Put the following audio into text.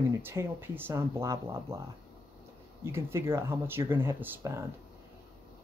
A new tailpiece on, blah, blah, blah. You can figure out how much you're going to have to spend.